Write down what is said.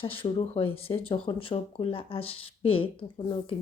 শুরু হয়েছে, যখন সবগুলা আসবে তখনও।